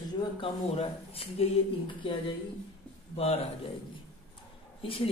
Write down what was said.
जो है कम हो रहा है, इसलिए ये इंक क्या आ जाएगी, बाहर आ जाएगी। इसलिए।